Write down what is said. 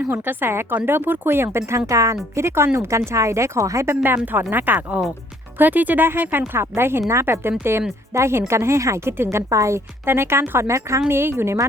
โหนกระแสก่อนเริ่มพูดคุยอย่างเป็นทางการ พิธีกรหนุ่มกรรชัยได้ขอให้แบมแบมถอดหน้ากากออก เพื่อที่จะได้ให้แฟนคลับได้เห็นหน้าแบบเต็มๆ ได้เห็นกันให้หายคิดถึงกันไป แต่ในการถอดแมสครั้งนี้อยู่ในมา